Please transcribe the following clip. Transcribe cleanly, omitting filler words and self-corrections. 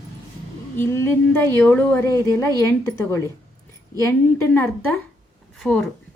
ಇಲ್ಲಿಂದ 7.5 ಇದೆಯಲ್ಲ, 8 ತಗೊಳ್ಳಿ. 8ನ ಅರ್ಧ 4.